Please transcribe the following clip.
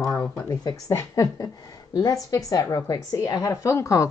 Let me fix that. Let's fix that real quick. See, I had a phone call.